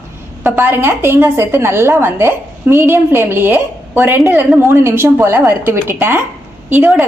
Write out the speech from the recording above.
இப்போ பாருங்க, தேங்காய் சேர்த்து நல்லா வந்து மீடியம் ஃப்ளேம்லேயே ஒரு 2லேருந்து 3 நிமிஷம் போல் வறுத்து விட்டுட்டேன். இதோட.